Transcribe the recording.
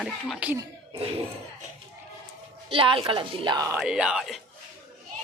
আর একটু মাখিয়ে নি। লাল কালার দি, লাল লাল।